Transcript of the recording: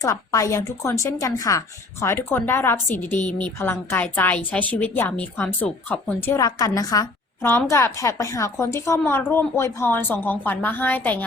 กลับไปยังทุกคนเช่นกันค่ะ ขอให้ทุกคนได้รับสิ่งดีๆ มีพลังกายใจ ใช้ชีวิตอย่างมีความสุข ขอบคุณที่รักกันนะคะ พร้อมกับแท็กไปหาคนที่เข้ามาร่วมอวยพรส่งของขวัญมาให้แต่ง